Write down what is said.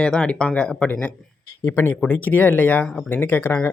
தான் அடிப்பாங்க அப்படின்னு. இப்போ நீ குடிக்கிறியா இல்லையா அப்படின்னு கேட்குறாங்க.